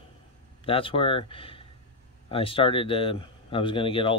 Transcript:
That's where I started to, I was going to get all